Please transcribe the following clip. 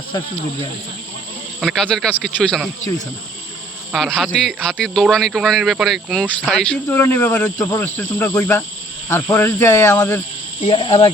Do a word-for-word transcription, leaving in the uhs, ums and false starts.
আশ্বাস সুযোগ দেওয়া হয়েছে। মানে কাজের কাজ কিচ্ছু হয়েছে না? কিচ্ছু হয়েছে না। আর হাতি হাতির দৌড়ানি টোড়ানির ব্যাপারে কোনো স্থায়ী হাতির দৌড়ানি ব্যাপারে তো ফরেস্টে তোমরা কইবা, আর ফরেস্ট দিয়ে আমাদের এরা।